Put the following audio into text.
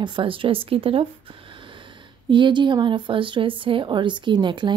First dress की तरफ। ये जी हमारा फर्स्ट ड्रेस है और इसकी नेकलाइन।